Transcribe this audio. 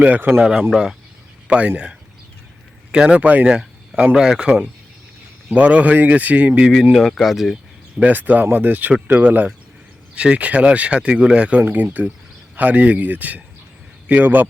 এখন আর আমরা পাই না। কেন পাই না? আমরা এখন বড় হয়ে গেছি, বিভিন্ন কাজে ব্যস্ত। আমাদের ছোট্টবেলার সেই খেলার সাথীগুলো এখন কিন্তু হারিয়ে গিয়েছে। কেউ বা।